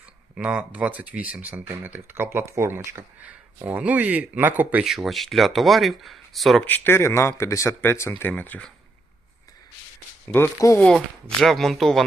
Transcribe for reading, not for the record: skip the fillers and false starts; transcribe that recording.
на 28 см. Така платформочка. О, ну і накопичувач для товарів 44 на 55 см. Додатково вже вмонтована.